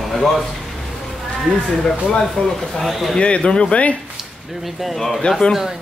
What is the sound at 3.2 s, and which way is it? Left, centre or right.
Speech, left.